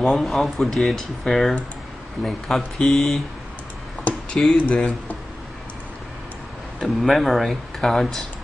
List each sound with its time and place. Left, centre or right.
0.0 s speech: centre
4.5 s speech: centre
6.8 s speech: centre